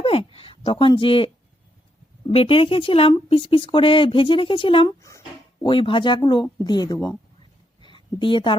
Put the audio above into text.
তখন যে বেটে রেখেছিলাম, পিস পিস করে ভেজে রেখেছিলাম, ওই ভাজাগুলো দিয়ে দেবো। দিয়ে তার।